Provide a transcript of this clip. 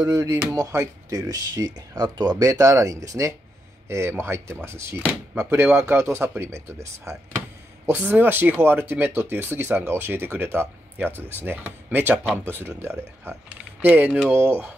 ルリンも入ってるし、あとはベータアラニンですね。も入ってますし、まあ、 pre-workout supplement です。はい。おすすめは C4 Ultimate っていう杉さんが教えてくれたやつですね。めちゃパンプするんで、あれ。はい。で、NO。